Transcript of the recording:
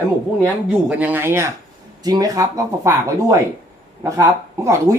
ไอหมูพวกเนี้ยมันอยู่กันยังไงอะจริงไหมครับ ก็ฝากไว้ด้วยนะครับ เมื่อก่อนอุ้ย